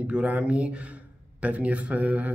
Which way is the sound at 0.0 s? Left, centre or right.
Right.